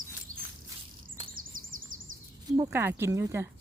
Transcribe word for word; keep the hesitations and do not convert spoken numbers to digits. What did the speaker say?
บ่กล้ากินอยู่จ้ะ